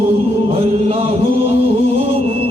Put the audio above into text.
আল্লাহু।